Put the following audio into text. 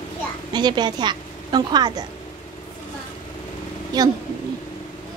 那就不要跳，用跨的，用。